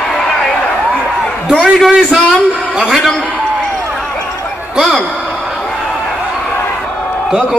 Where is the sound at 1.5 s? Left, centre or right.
Centre.